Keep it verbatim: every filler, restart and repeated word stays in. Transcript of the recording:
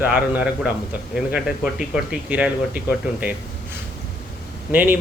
ఆరున్నరకు కూడా అమ్ముతారు. ఎందుకంటే కొట్టి కొట్టి కిరాయిలు కొట్టి కొట్టి ఉంటాయి. నేను ఈ.